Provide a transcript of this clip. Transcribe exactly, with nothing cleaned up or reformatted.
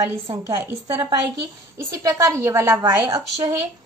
वाली संख्या इस तरफ आएगी। इसी प्रकार ये वाला वाई अक्ष है।